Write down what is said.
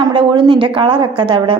നമ്മുടെ ഉഴുന്നിന്റെ കളറൊക്കെ അവിടെ.